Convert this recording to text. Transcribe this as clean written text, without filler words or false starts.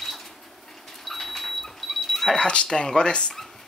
はい、8.5です。